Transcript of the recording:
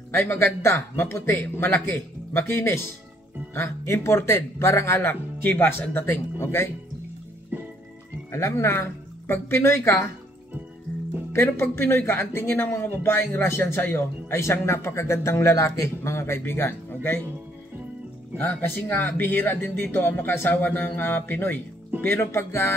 Ay maganda, maputi, malaki, makinis. Ha? Imported, parang alak, Chivas ang dating, okay? Alam na, pag Pinoy ka, pero pag Pinoy ka, ang tingin ng mga babaeng Russian sa iyo ay isang napakagandang lalaki, mga kaibigan, okay? Kasi nga, bihira din dito ang makasawa ng Pinoy. Pero pag